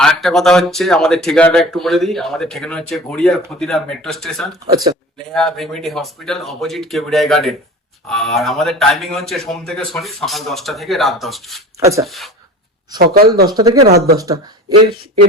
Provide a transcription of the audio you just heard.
আর একটা কথা হচ্ছে, আমাদের ঠিকানাটা একটু বলে দিই। আমাদের ঠিকানা হচ্ছে গড়িয়া ক্ষুদিরাম মেট্রো স্টেশন, আচ্ছা, নেয়া remedy hospital, opposite কেবিডাই garden. আর আমাদের টাইমিং হচ্ছে সোম থেকে শনি সকাল 10টা থেকে রাত 10টা। আচ্ছা, সকাল 10টা থেকে রাত 10টা। এর